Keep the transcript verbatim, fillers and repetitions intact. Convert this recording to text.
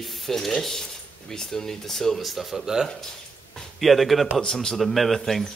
Finished. We still need the silver stuff up there. Yeah, they're gonna put some sort of mirror thing.